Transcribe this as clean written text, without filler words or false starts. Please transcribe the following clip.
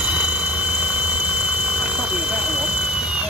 That's probably a better one.